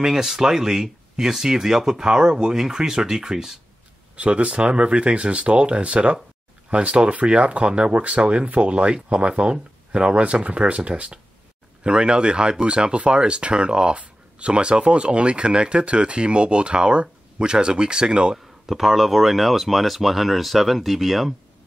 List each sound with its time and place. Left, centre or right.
0.0 s speech: centre
4.2 s speech: right
18.7 s speech: centre